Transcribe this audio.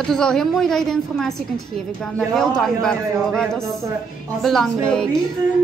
Het is al heel mooi dat je de informatie kunt geven. Ik ben daar heel dankbaar voor. Dat is belangrijk. Weten,